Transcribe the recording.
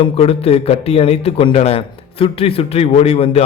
கொடுத்து கட்டியணைத்து கொண்டன. சுற்றி சுற்றி ஓடி வந்து.